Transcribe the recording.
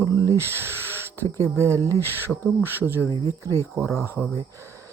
40 থেকে 42 শতাংশ জমি বিক্রি করা হবে।